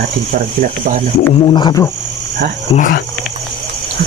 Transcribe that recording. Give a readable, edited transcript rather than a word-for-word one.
Natin parang kinakabahan na. Umuna ka, bro. Ha? Una ka.